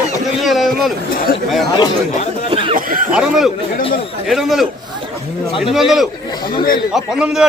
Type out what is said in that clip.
18,500, 600, 700, 800, 19,000.